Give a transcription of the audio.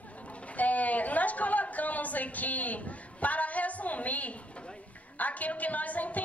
Nós colocamos aqui, para resumir aquilo que nós entendemos.